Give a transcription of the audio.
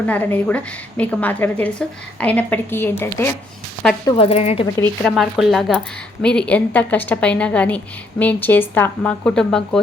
అనేది కూడా మీకు మాత్రమే తెలుసు. అయినప్పటికీ ఏంటంటే పట్టు వదలనటువంటి విక్రమార్కుల్లాగా మీరు ఎంత కష్టపైనా కానీ మేము చేస్తాం మా కుటుంబం కోసం.